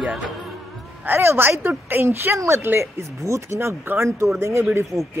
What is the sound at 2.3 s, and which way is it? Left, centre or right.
Speech, right.